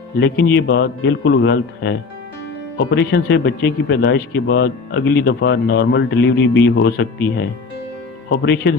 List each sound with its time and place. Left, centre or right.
0.2 s speech: left
8.3 s speech: left